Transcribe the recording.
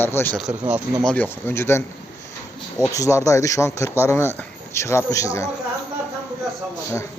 Arkadaşlar 40'ın altında mal yok. Önceden 30'lardaydı. Şu an 40'larını çıkartmışız yani. Heh.